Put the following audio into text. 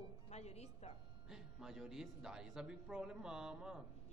Mayorista. Mayorista, that is a big problem, mama.